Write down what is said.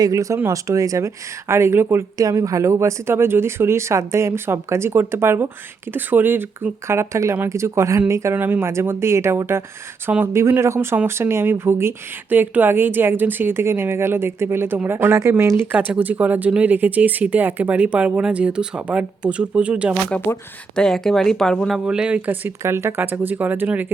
এগুলো সব নষ্ট হয়ে যাবে। আর এগুলো করতে আমি ভালোবাসি, তবে যদি শরীর সাথ দেয় আমি সব কাজই করতে পারবো, কিন্তু শরীর খারাপ থাকলে আমার কিছু করার নেই, কারণ আমি মাঝে মধ্যেই এটা ওটা বিভিন্ন রকম সমস্যা নিয়ে আমি ভুগি। তো একটু আগেই যে একজন সিঁড়ি থেকে নেমে গেল, দেখতে পেলে তোমরা, ওনাকে মেনলি কাচাকুচি করার জন্যই রেখেছি। এই শীতে একেবারেই পারবো না, যেহেতু সবার প্রচুর প্রচুর জামা কাপড়, তাই একেবারেই পারবো না বলে ওই শীতকালটা কাচাকুচি করার জন্য রেখে।